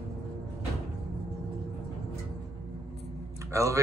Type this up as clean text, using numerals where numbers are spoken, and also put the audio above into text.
Elevator.